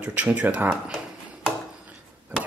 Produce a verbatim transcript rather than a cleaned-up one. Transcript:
就成全它。